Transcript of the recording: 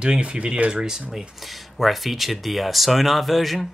Doing a few videos recently where I featured the Sonor version.